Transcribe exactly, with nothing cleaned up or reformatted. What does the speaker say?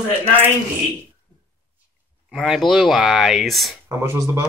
At ninety. My blue eyes. How much was the bow?